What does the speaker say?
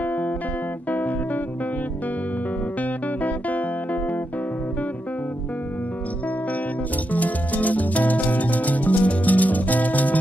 (no speech)